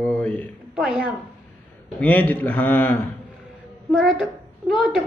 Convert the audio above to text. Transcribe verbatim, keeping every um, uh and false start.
Oh iya. Apa ya? Ngedit lah ha. Meretuk. Meretuk.